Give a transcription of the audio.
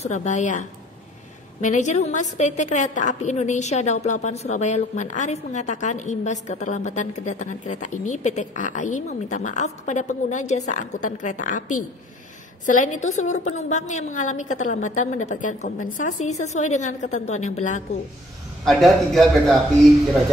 Surabaya. Manajer Humas PT Kereta Api Indonesia Daop 8 Surabaya Lukman Arif mengatakan imbas keterlambatan kedatangan kereta ini, PT KAI meminta maaf kepada pengguna jasa angkutan kereta api. Selain itu, seluruh penumpang yang mengalami keterlambatan mendapatkan kompensasi sesuai dengan ketentuan yang berlaku. Ada 3 kereta api jarak